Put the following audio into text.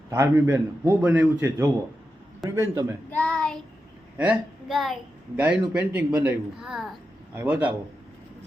ધાર્મીબેન, હું બનાવ્યું છે જોવો. ધાર્મીબેન, તમે? ગાય. હે? ગાય. ગાયનું પેન્ટિંગ બનાવ્યું? હા. હા, બતાવો.